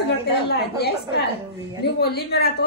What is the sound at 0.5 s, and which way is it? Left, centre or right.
A woman's voice, left.